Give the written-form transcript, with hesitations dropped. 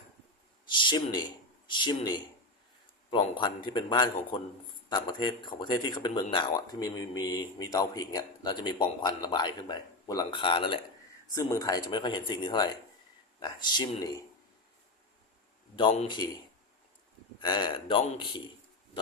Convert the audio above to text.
Chimney chimney ปล่องควันที่เป็นบ้านของคนต่างประเทศของประเทศที่เขาเป็นเมืองหนาวอ่ะที่มีเตาผิงอ่ะเราจะมีปล่องควันระบายขึ้นไปบนหลังคานั่นแหละ ซึ่งเมืองไทยจะไม่ค่อยเห็นสิ่งนี้เท่าไหร่นะ chimney donkey donkey.